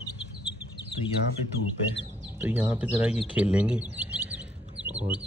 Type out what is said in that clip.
तो यहाँ पे धूप है, तो यहाँ पे ज़रा ये खेलेंगे। और।